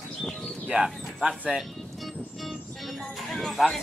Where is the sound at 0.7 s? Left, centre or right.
Right.